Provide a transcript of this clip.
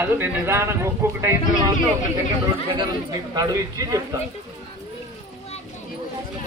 నేను నిదానంగా ఒక్కొక్కటి అయిన తర్వాత ఒక సెకండ్, 2 సెకండ్లు మీకు తడువు ఇచ్చి చెప్తాను.